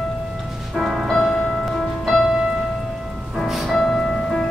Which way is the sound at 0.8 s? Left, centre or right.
Centre.